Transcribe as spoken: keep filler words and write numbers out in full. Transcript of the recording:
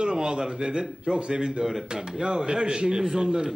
Oğlanı dedim. Çok sevindi öğretmen bey. Ya her şeyimiz onların.